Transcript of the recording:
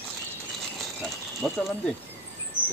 Bacha lamde.